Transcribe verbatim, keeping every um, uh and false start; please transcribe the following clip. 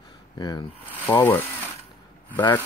And forward, back.